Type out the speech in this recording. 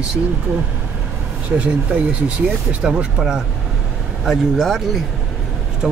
5 60 17. Estamos para ayudarle.